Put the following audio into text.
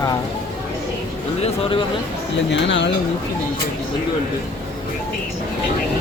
എന്തിനാ സോറി പറഞ്ഞേ? ഇല്ല, ഞാൻ ആളെ ഊക്കി നൈസാക്കി. എന്ത് വേണ്ടി?